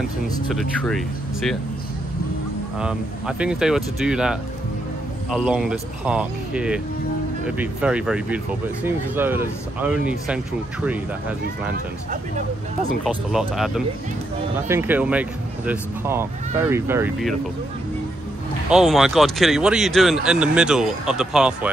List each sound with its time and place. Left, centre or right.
0.5 s speech: centre
2.8 s speech: centre
11.7 s speech: right
13.0 s speech: centre
18.7 s speech: centre